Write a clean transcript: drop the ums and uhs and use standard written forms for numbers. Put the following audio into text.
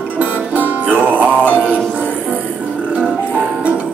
Your heart is breaking.